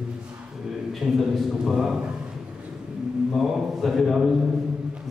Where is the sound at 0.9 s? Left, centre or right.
Centre.